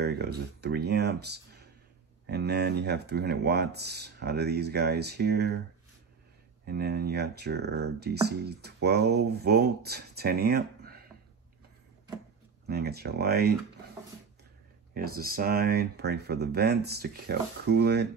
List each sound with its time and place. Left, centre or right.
0.0 s speech: right
6.6 s speech: right
12.6 s speech: right
15.0 s speech: right